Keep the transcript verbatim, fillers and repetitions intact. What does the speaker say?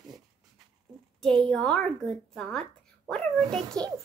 They are, Good thought. Whatever they came